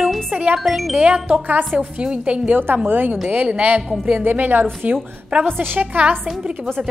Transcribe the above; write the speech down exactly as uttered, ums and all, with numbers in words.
Um seria aprender a tocar seu fio, entender o tamanho dele, né? Compreender melhor o fio, pra você checar sempre que você